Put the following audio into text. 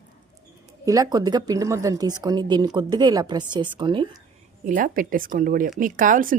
ఇలా కొద్దిగా పిండి ముద్దను తీసుకొని దీన్ని కొద్దిగా ఇలా ప్రెస్ చేసుకొని ఇలా పెట్టేసుకోండి వడియం. మీకు కావాల్సిన.